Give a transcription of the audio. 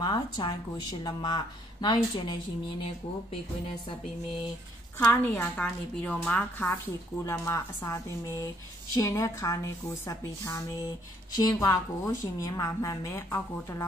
ချိုင်းကို8လက်မနောက်ရကျင်တဲ့ရင်မြင်းနဲ့ကိုပေကွင်းနဲ့ဆက်ပေးမယ်။ခါနေရာကနေပြီးတော့မှခါဖြီ9လက်မအစားသွင်းမယ်။ရင်နဲ့ခါနဲ့ကိုဆက်ပေးထားမယ်။ရင်ကွာကိုရင်မြင်းမှာမှတ်မယ်။အောက်ကိုတစ်လ